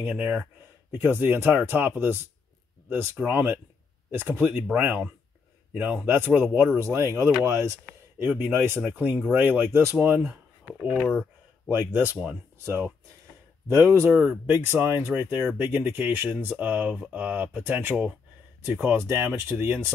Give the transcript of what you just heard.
In there, because the entire top of this grommet is completely brown. You know, that's where the water is laying. Otherwise, it would be nice in a clean gray like this one or like this one. So those are big signs right there, big indications of potential to cause damage to the inside.